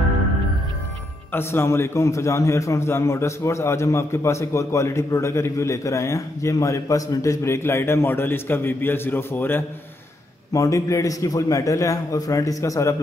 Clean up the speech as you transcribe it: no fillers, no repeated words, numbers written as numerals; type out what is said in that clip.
अस्सलाम वालेकुम, Faizan here from Faizan motor sports. आज हम आपके पास एक और क्वालिटी प्रोडक्ट का रिव्यू लेकर आए हैं। ये हमारे पास vintage brake light है, मॉडल इसका VBL04 है। माउंटिंग प्लेट इसकी फुल मेटल है और फ्रंट इसका सारा।